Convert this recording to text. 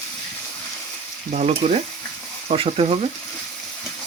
ভালো করে কষাতে হবে।